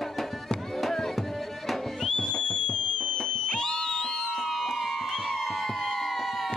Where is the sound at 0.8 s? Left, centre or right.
Centre.